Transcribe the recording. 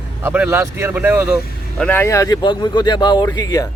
આપણે last year બનાવ્યો હતો અને અહીંયા હજી પગ મૂક્યો ત્યાં બા ઓળખી ગયા.